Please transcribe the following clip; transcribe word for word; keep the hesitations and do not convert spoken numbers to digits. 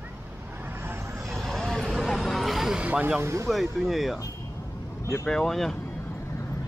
Panjang juga itunya ya, J P O-nya.